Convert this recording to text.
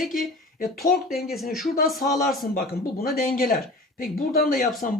Peki tork dengesini şuradan sağlarsın bakın. Bu buna dengeler. Peki buradan da yapsam.